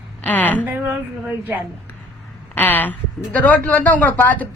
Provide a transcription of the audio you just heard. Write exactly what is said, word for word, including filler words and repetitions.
ஆ. அந்த ரோட்டில் போயிட்டாங்க. ஆ. இந்த ரோட்ல வந்து உங்களை பார்த்துட்டு.